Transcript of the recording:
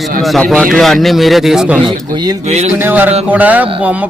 సపోర్ట్లు అన్ని మీరే తీసుకున్నారు. గొయ్యలు తీసుకునే వరకు కూడా బొమ్మ.